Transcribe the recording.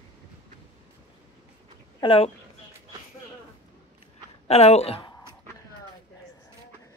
Hello. Hello.